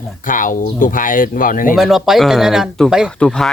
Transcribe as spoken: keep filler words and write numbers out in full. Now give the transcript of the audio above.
ข่าวตุภายเว้านั่นนี่ บ่แม่นว่าไปแต่นั้น ตุ ไป ตุพาย.